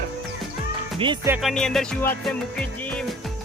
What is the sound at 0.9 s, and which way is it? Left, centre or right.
Speech, centre.